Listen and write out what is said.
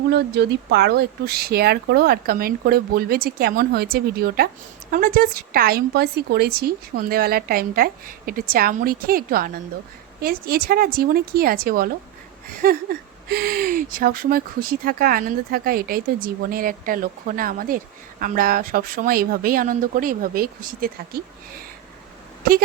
যদি পারো একটু শেয়ার করো আর কমেন্ট করে বলবে যে কেমন হয়েছে ভিডিওটা। আমরা জাস্ট টাইম পাসই করেছি সন্ধেবেলার টাইমটায়, একটু চা মুড়ি খেয়ে একটু আনন্দ। এছাড়া জীবনে কি আছে বলো? সব সময় খুশি থাকা, আনন্দ থাকা, এটাই তো জীবনের একটা লক্ষ্য না আমাদের। আমরা সব সময় এভাবেই আনন্দ করি, এভাবেই খুশিতে থাকি। ঠিক।